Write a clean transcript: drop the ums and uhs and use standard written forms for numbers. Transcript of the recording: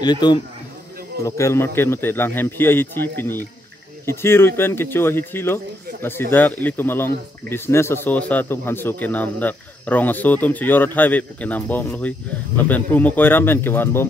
Ilitum local market mate lang hem phia hithi pini hithi rui pen ke cho hithi lo lasidak ilitum along business aso sa tum hanso ke nam dak rong aso tum chu yor thai ve pu ke nam bom lo hui lapen pu mo koi ram ben ke wan bom.